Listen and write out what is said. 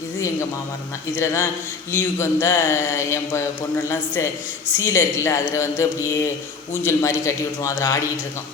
இது எங்கள் மாமரம் தான். இதில் தான் லீவுக்கு வந்தால் என் பொண்ணெல்லாம் சீலை இருக்குல்ல, அதில் வந்து அப்படியே ஊஞ்சல் மாதிரி கட்டி விட்ருவோம். அதில் ஆடிக்கிட்டு இருக்கும்.